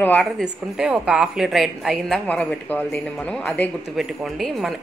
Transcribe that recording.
Water తీసుకుంటే ఒక half litre అయిందాక మరగబెట్టుకోవాలి దీన్ని మనం. అదే గుర్తుపెట్టుకోండి. మన.